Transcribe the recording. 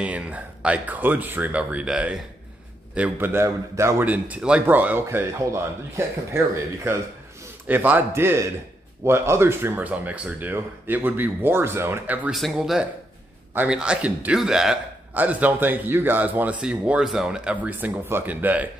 I could stream every day, but that wouldn't, like, bro, okay, hold on. You can't compare me, because if I did what other streamers on Mixer do, it would be Warzone every single day. I mean, I can do that. I just don't think you guys want to see Warzone every single fucking day.